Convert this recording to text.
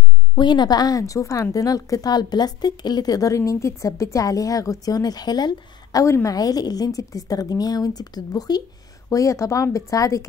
وهنا بقى هنشوف عندنا القطعة البلاستيك اللي تقدري ان انت تثبتي عليها غطيان الحلل أو المعالق اللي انت بتستخدميها وانت بتطبخي، وهي طبعا بتساعدك.